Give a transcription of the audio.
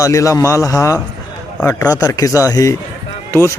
आलेला माल हा 18 तारखेचा आहे, तोच.